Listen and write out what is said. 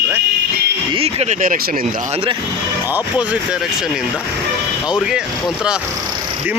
ಅಂದರೆ ಈ ಕಡೆ ಡೈರೆಕ್ಷನಿಂದ, ಅಂದರೆ ಆಪೋಸಿಟ್ ಡೈರೆಕ್ಷನಿಂದ ಅವ್ರಿಗೆ ಒಂಥರ.